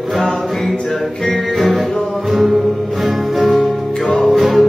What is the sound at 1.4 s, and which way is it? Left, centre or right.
Music, centre.